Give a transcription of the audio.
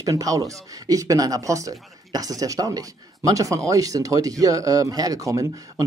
Ich bin Paulus. Ich bin ein Apostel. Das ist erstaunlich. Manche von euch sind heute hier hergekommen und